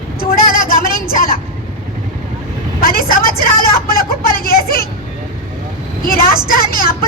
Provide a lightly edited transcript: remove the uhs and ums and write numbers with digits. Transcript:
చూడాలా, గమనించాలా. 10 సంవత్సరాలు అప్పుల కుప్పలు చేసి ఈ రాష్ట్రాన్ని అప్పుల